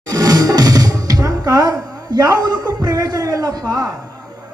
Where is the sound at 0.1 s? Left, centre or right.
Right.